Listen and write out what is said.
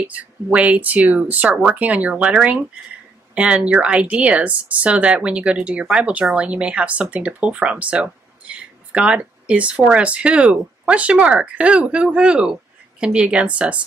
Way to start working on your lettering and your ideas so that when you go to do your Bible journaling, you may have something to pull from. So if God is for us, who? Question mark. Who can be against us?